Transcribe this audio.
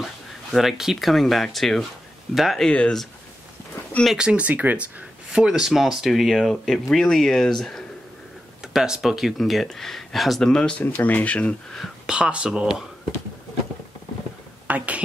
That I keep coming back to. That is Mixing Secrets for the Small Studio. It really is the best book you can get. It has the most information possible. I can't.